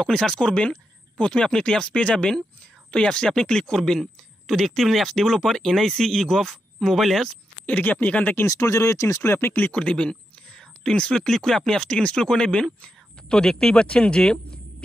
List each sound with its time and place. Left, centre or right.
0.0 s speech: centre
7.6 s speech: left
8.5 s speech: left
9.6 s speech: left